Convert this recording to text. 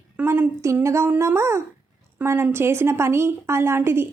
మనం తిన్నగా ఉన్నామా? మనం చేసిన పని అలాంటిది.